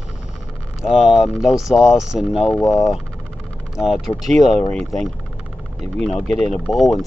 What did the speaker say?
No sauce and no tortilla or anything. If you know, get it in a bowl and